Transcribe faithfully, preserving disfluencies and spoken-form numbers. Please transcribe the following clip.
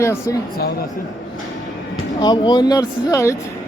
Gelsin. Sağ olasın. Abi koyunlar size ait.